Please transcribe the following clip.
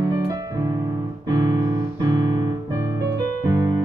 (no speech)